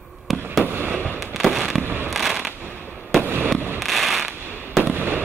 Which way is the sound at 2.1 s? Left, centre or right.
Centre.